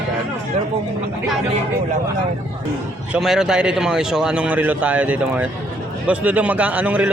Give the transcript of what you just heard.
Pero kung hindi ko lang, So mayroon tayo dito mga guys. So anong relo tayo dito mga guys? Boss Dudong, anong relo?